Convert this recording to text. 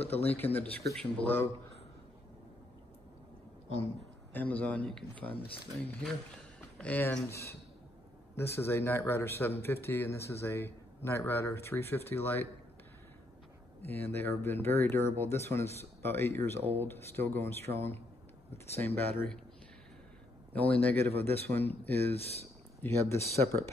Put the link in the description below. On Amazon, you can find this thing here. And this is a NiteRider 750, and this is a NiteRider 350 light. And they have been very durable. This one is about 8 years old, still going strong with the same battery. The only negative of this one is you have this separate